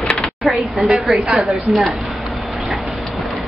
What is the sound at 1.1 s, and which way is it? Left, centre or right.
Speech, centre.